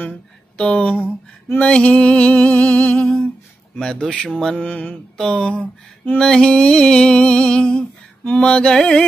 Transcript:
तो नहीं, मैं दुश्मन तो नहीं, मगर।